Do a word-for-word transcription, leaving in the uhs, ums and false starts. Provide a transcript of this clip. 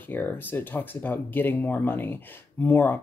Here. So it talks about getting more money, more